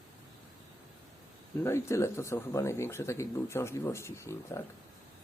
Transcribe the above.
No i tyle. To są chyba największe tak jakby uciążliwości Chin, tak?